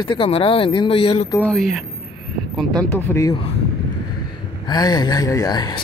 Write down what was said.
Este camarada vendiendo hielo todavía, con tanto frío. Ay, ay, ay, ay, ay.